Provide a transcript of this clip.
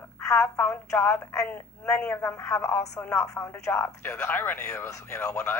have found a job, and many of them have also not found a job. Yeah, the irony of, you know, when I